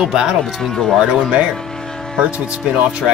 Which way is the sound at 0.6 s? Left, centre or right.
Centre.